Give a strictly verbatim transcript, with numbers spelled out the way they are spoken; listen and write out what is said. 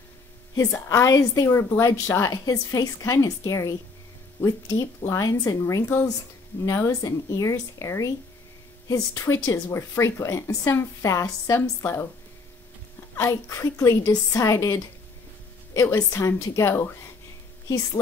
His eyes, they were bloodshot, his face kind of scary, with deep lines and wrinkles, nose and ears hairy. His twitches were frequent, some fast, some slow. I quickly decided it was time to go. He